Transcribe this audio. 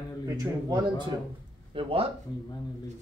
Between 1 and 2. It what? When you manually.